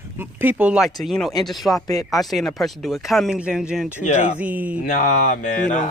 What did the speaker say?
People like to, you know, engine swap it. I seen a person do a Cummins engine, 2JZ. Nah, man. You know.